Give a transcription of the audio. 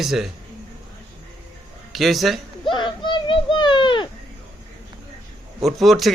হয়েছে? কি হয়েছে? উঠবো।